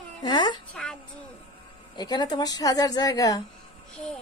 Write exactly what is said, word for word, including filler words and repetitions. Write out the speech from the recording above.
হ্যাঁ, এখানে তোমার সাজার জায়গা।